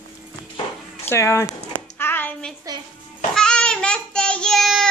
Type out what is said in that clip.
Say hi. Hi, Mr. Hi, Mr. U.